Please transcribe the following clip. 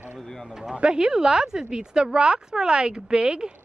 But he loves his beets. The rocks were big.